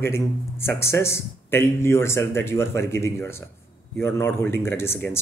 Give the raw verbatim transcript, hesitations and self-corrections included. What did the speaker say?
Getting success, tell yourself that you are forgiving yourself. You are not holding grudges against.